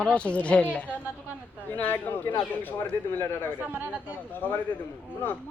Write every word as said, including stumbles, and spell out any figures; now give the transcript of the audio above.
কিনা একদম কিনা, তুমি সবার দিয়ে তুমি লেটাটা করে সবারই দিয়ে তুমি শোনো।